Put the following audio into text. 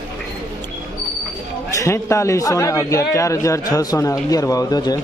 4611, 4611 ભાવ થયો છે.